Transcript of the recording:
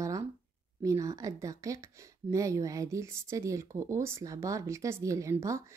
غرام من الدقيق، ما يعادل 6 ديال الكؤوس العبار بالكاس ديال العنبه.